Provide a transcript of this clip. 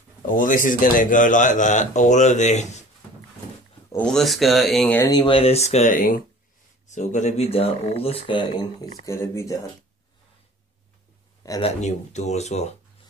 All this is going to go like that. All of this. All the skirting, anywhere there's skirting, it's all going to be done. All the skirting is going to be done. And that new door as well.